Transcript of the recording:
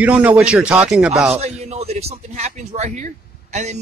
You don't know what you're talking about. I'm letting you know that if something happens right here, and then.